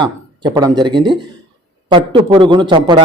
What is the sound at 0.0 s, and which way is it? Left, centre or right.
Speech, centre.